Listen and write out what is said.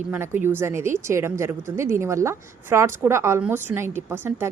మనకు యూజ్ అనేది చేయడం జరుగుతుంది. దీనివల్ల ఫ్రాడ్స్ కూడా ఆల్మోస్ట్ 90%